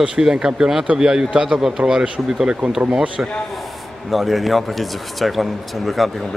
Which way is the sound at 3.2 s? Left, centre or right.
Right.